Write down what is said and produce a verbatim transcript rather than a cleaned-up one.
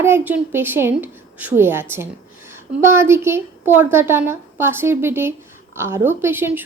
একজন পেশেন্ট শুয়ে আছেন। বাঁ দিকে পর্দা টানা, পাশের বেডে আরও পেশেন্ট।